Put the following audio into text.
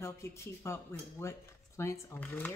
Help you keep up with what plants are where.